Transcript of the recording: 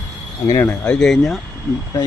അങ്ങനെയാണ്. അത് കഴിഞ്ഞാൽ.